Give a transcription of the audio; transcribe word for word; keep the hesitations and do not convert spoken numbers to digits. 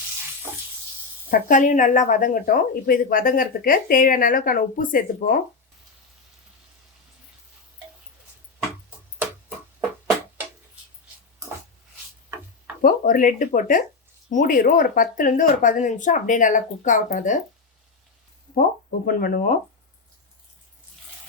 தக்காளியும் நல்லா வதங்கட்டும். இப்போ இதுக்கு வதங்கிறதுக்கு தேவையான அளவுக்கான உப்பு சேர்த்துப்போம். இப்போது ஒரு லெட்டு போட்டு மூடிடும். ஒரு பத்துலேருந்து ஒரு பதினஞ்சு நிமிஷம் அப்படியே நல்லா குக் ஆகட்டும் அது. இப்போது ஓப்பன் பண்ணுவோம்.